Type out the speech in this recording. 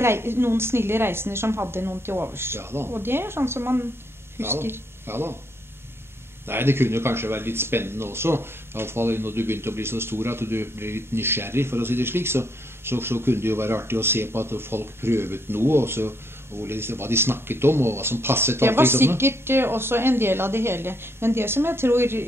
Noen snille reisende som hadde noen til overs. Ja da. Og det er sånn som man husker. Ja da. Nei, det kunne jo kanskje være litt spennende også. Iallfall når du begynte å bli så stor at du ble litt nysgjerrig, for å si det slik, så kunne det jo være artig å se på at folk prøvet noe, og hva de snakket om, og hva som passet. Det var sikkert også en del av det hele. Men det som jeg tror.